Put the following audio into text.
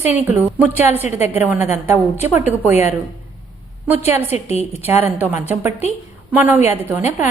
సైనికులు ముత్యాలశెట్టి దగ్గర ఉన్నదంతా ఊడ్చి పట్టుకుపోయారు. ముత్యాలశెట్టి విచారంతో మంచం పట్టి మనోవ్యాధితోనే.